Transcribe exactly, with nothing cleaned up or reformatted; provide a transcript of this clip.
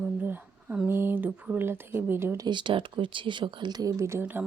বন্ধুরা, আমি দুপুরবেলা থেকে ভিডিওটা স্টার্ট করছি। সকাল থেকে ভিডিওটা।